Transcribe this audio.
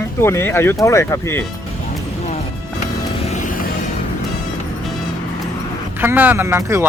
ตัวนี้อายุเท่าไหร่ครับพี่ 35 ข้างหน้านั้นคือ